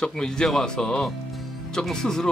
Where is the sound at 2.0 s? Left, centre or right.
Centre.